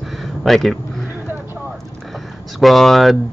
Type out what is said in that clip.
Thank you. Squad.